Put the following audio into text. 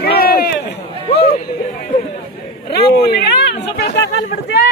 राम भूल गया, सफेदा कल बढ़ जाए।